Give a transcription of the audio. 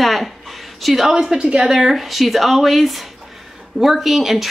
That she's always put together. She's always working and